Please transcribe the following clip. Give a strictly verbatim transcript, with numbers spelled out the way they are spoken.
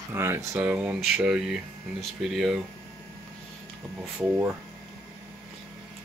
Alright, so I want to show you in this video before.